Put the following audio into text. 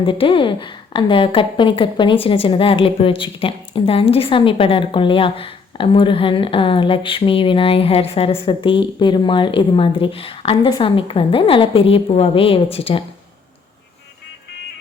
வந்துட்டு அந்த கட் பண்ணி சின்ன சின்னதாக அரளிப்பூ வச்சுக்கிட்டேன். இந்த 5 சாமி படம் இருக்கும் இல்லையா, முருகன், லக்ஷ்மி, விநாயகர், சரஸ்வதி, பெருமாள், இது மாதிரி அந்த சாமிக்கு வந்து நல்லா பெரிய பூவாகவே வச்சுட்டேன்.